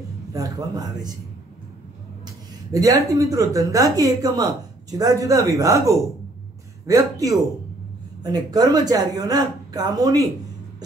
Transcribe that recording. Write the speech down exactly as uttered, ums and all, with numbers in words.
રાખવામાં આવે છે. વિદ્યાર્થી મિત્રો, ધંધાકીય એકમમાં જુદા જુદા વિભાગો, વ્યક્તિઓ અને કર્મચારીઓના કામોની